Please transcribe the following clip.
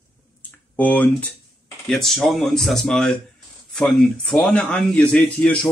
Und jetzt schauen wir uns das mal von vorne an. Ihr seht hier schon.